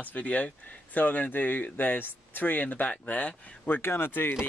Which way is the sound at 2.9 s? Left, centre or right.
Left.